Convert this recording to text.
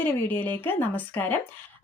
ഒരു വീഡിയോയിലേക്ക് നമസ്കാരം.